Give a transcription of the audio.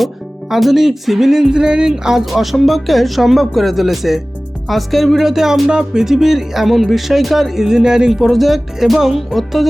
আধুনিক civil engineering আজ অসম্ভবকে সম্ভব করে তুলেছে। আজকের ভিডিওতে আমরা পৃথিবীর এমন বিস্ময়কর ইঞ্জিনিয়ারিং প্রজেক্ট এবং অত্যাধুনিক।